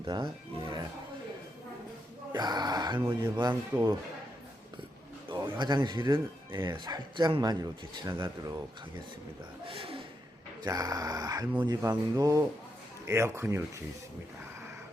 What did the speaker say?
예. 야, 할머니 방 또 화장실은 예, 살짝만 이렇게 지나가도록 하겠습니다. 자, 할머니 방도 에어컨이 이렇게 있습니다.